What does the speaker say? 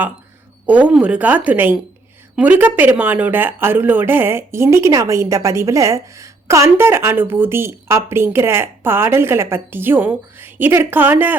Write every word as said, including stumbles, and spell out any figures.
ஓம் முருகா துணை. முருகப்பெருமானோட அருளோட இன்னைக்கு நாம இந்த பதிவில் கந்தர் அனுபூதி அப்படிங்கிற பாடல்களை பற்றியும் இதற்கான